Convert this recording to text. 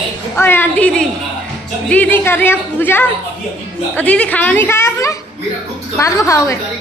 और यहाँ दीदी कर रही है पूजा। तो दीदी खाना नहीं खाया आपने? बाद में खाओगे?